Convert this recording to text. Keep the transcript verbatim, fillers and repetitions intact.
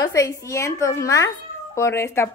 seiscientos más por esta.